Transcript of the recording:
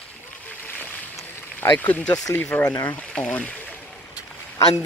I couldn't just leave her on her own. And